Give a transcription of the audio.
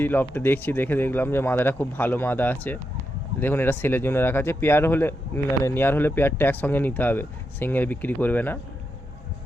লফটে দেখছি, দেখে দেখলাম যে মাদাটা খুব ভালো মাদা আছে। দেখুন এটা সেলের জন্য রাখা আছে। পেয়ার হলে মানে নেয়ার হলে পেয়ারটা একসঙ্গে নিতে হবে, সিঙ্গেল বিক্রি করবে না।